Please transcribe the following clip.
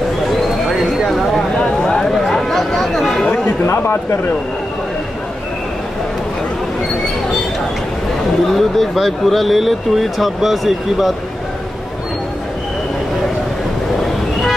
अरे कितना बात कर रहे हो? बिल्लू देख भाई पूरा ले ले तू ही छाप, बस एक ही बात।